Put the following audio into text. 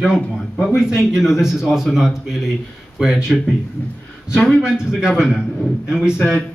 Don't want. But we think, this is also not really where it should be. So we went to the governor and we said,